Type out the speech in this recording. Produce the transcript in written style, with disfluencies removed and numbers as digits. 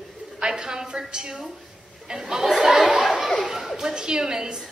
I come for two, and also with humans.